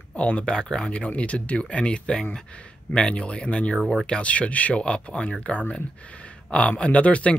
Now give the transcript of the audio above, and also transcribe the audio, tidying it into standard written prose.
all in the background. You don't need to do anything manually, and then your workouts should show up on your Garmin. Another thing